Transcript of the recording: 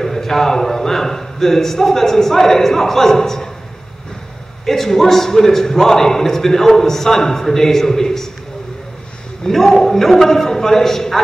Or a cow or a lamb, the stuff that's inside it is not pleasant. It's worse when it's rotting, when it's been out in the sun for days or weeks. Nobody from Quraysh.